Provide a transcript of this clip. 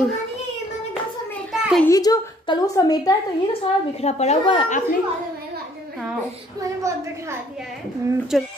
तो ये जो कल वो समेटा है तो ये तो सारा बिखरा पड़ा हुआ है आपने। हाँ मैंने बहुत बिखरा दिया है। चलो।